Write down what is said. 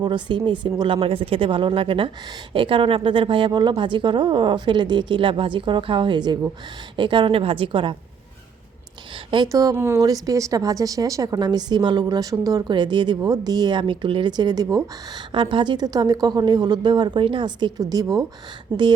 বড় সিম, এই সিমগুলো আমার কাছে খেতে ভালো লাগে না। এই কারণে আপনাদের ভাইয়া বললো ভাজি করো, ফেলে দিয়ে কি লাভ, ভাজি করো, খাওয়া হয়ে যাইব। এই কারণে ভাজি করা। এই তো মরিচ পেঁয়াজটা ভাজা শেষ। এখন আমি সিম আলুগুলো সুন্দর করে দিয়ে দিব, দিয়ে আমি একটু লেড়ে চেড়ে দিব। আর ভাজিতে তো আমি কখনোই হলুদ ব্যবহার করি না, আজকে একটু দিব। দিয়ে।